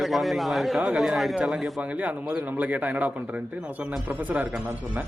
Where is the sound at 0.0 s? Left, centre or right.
Centre.